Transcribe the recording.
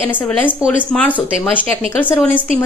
અને surveillance police માણસો તેમજ ટેકનિકલ સર્વેલન્સની.